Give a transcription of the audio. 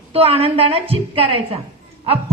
तो आनंदानं चित्कारायचा. अप्पू.